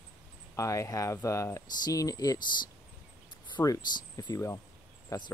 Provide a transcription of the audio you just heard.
I have seen its fruits, if you will. That's the